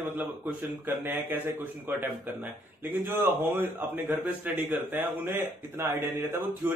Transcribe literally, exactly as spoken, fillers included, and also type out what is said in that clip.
मतलब क्वेश्चन करने हैं, कैसे क्वेश्चन को अटेम्प्ट करना है। लेकिन जो होम अपने घर पे स्टडी करते हैं उन्हें इतना आइडिया नहीं रहता, वो थ्योरी।